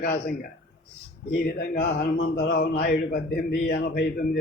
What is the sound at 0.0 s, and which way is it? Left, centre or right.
Speech, left.